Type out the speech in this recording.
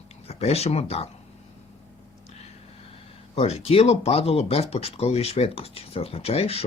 Запишемо дану. Отже, тіло падало без початкової швидкості. Це означає, що